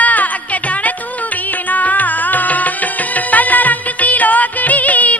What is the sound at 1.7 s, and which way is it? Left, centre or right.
Music, left.